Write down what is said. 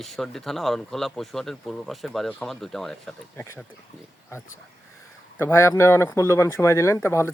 ঈশ্বরদী থানা, অরণখোলা পশুহাটের পূর্ব পাশে বাড়ি ও খামার দুইটা আমার একসাথে। একসাথে। জি। আচ্ছা, তো ভাই আপনার অনেক মূল্যবান সময় দিলেন, তো ভালো।